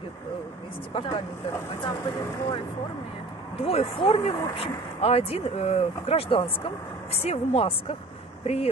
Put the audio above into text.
Из департамента. Там были двое в форме. Двое в форме, в общем, а один в гражданском, все в масках. При